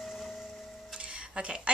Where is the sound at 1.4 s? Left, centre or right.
Right.